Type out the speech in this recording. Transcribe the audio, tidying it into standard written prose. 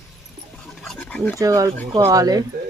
మంచిగా కలుపుకోవాలి.